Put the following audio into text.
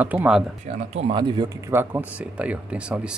Na tomada. Enfiar na tomada e ver o que que vai acontecer. Tá aí, ó, tensão de